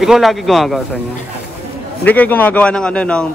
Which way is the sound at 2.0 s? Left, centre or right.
Centre.